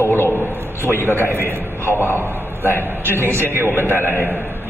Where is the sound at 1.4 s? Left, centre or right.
Right.